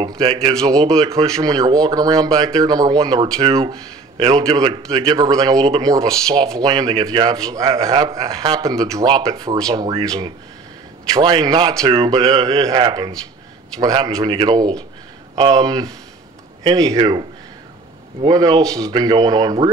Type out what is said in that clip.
That gives a little bit of cushion when you're walking around back there, number one. Number two, it'll give everything a little bit more of a soft landing if you happen to drop it for some reason. Trying not to, but it happens. It's what happens when you get old. Anywho, what else has been going on?